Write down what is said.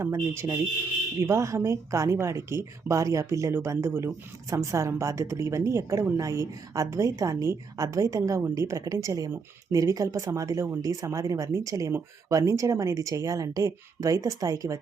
సంబంధించినవి. వివాహమే కానివాడికి భార్య, పిల్లలు, బంధువులు, సంసారం, బాధ్యతలు ఇవన్నీ ఎక్కడ ఉన్నాయి? అద్వైతాన్ని అద్వైతంగా ఉండి ప్రకటించలేము. నిర్వికల్ప సమాధిలో ఉండి సమాధిని వర్ణించలేము. వర్ణించడం అనేది చేయాలంటే ద్వైత స్థాయికి.